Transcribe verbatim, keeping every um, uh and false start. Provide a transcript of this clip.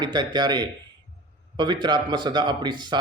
થાય ત્યારે પવિત્ર આત્મા સદા આપણી સાથે.